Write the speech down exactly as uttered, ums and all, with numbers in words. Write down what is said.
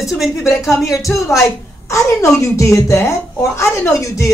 There's too many people that come here too, like, I didn't know you did that, or I didn't know you did.